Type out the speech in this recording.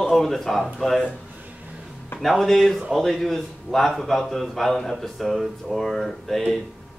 Over the top, but nowadays all they do is laugh about those violent episodes, or they